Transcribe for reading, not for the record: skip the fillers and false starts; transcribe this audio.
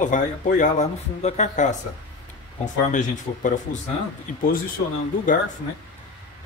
Vai apoiar lá no fundo da carcaça. Conforme a gente for parafusando e posicionando o garfo, né?